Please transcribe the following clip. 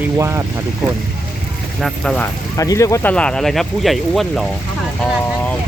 นิวาสค่ะทุกคน นักตลาด อันนี้เรียกว่าตลาดอะไรนะ ผู้ใหญ่อ้วนเหรอ อ๋อ